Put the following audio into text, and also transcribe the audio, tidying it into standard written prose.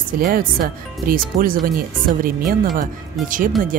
Осуществляются при использовании современного лечебно-диагностического.